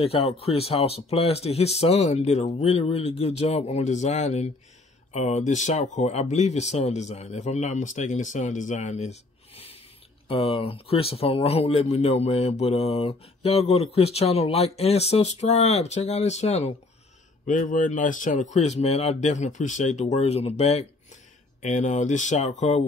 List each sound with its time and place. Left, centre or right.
0.0 s speech: left